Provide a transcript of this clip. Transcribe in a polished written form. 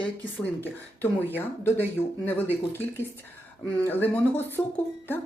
Кислинки, тому я додаю невелику кількість лимонного соку та